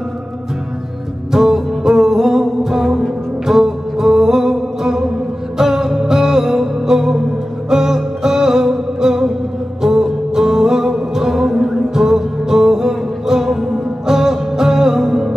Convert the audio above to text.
Oh, oh, oh, oh, oh, oh, oh, oh, oh, oh, oh, oh, oh, oh, oh, oh, oh, oh.